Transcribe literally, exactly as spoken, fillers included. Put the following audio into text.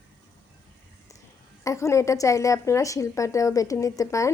এখন এটা চাইলে আপনারা শিলপাটাও বেটে নিতে পারেন।